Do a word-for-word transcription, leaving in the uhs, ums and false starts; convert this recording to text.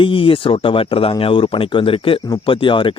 AES rotavator தாங்க விற்பனைக்கு வந்திருக்கு. முப்பத்தி ஆறு.